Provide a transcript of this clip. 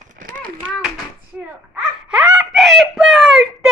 My mama too. Happy birthday!